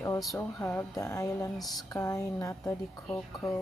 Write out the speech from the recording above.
We also have the Island Sky Nata de Coco.